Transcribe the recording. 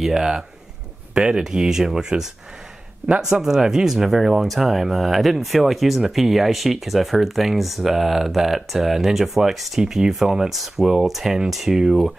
bed adhesion, which was not something that I've used in a very long time. I didn't feel like using the PEI sheet because I've heard things that NinjaFlex TPU filaments will tend to